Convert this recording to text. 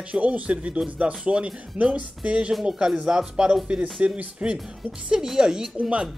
Ou os servidores da Sony não estejam localizados para oferecer o stream, o que seria aí uma